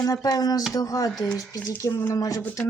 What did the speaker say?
Напевно, здогадуюсь, під яким воно може бути.